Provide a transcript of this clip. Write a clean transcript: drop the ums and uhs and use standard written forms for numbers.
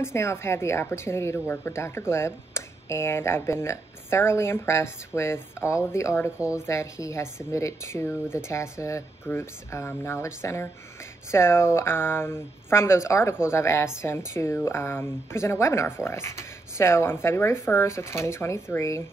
Now I've had the opportunity to work with Dr. Gleb, and I've been thoroughly impressed with all of the articles that he has submitted to the TASA Group's Knowledge Center. So from those articles, I've asked him to present a webinar for us. So on February 1st of 2023,